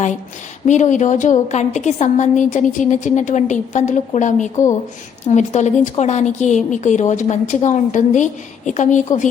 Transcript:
మీరు ఈరోజు కంటికి సంబంధించిన చిన్న చిన్నటువంటి ఇబ్బందులు కూడా మీరు తొలగించుకోవడానికి మీకు ఈరోజు మంచిగా ఉంటుంది. ఇక మీకు.